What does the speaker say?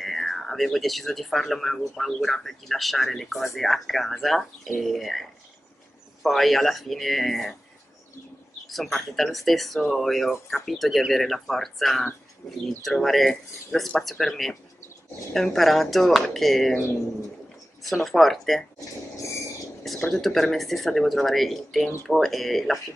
Avevo deciso di farlo, ma avevo paura di lasciare le cose a casa e poi alla fine sono partita lo stesso e ho capito di avere la forza di trovare lo spazio per me. Ho imparato che sono forte e soprattutto per me stessa devo trovare il tempo e la fiducia.